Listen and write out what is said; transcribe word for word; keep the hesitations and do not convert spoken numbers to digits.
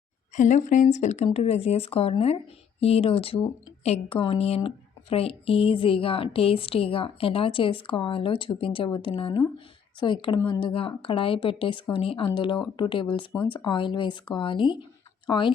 Hello friends, welcome to Razia's Corner. ఈరోజు egg onion fry ఈజీగా టేస్టీగా ఎలా చేసుకోవాలో చూపించబోతున్నాను. సో ఇక్కడ ముందుగా కడాయి పెట్టేసుకొని అందులో two tablespoons oil వేసుకోవాలి. ఆయిల్.